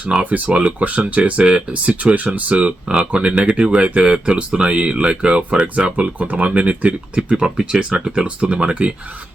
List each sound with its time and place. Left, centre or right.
0.1 s speech: right